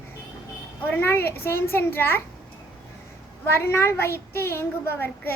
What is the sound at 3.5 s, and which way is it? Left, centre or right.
A woman's voice, left.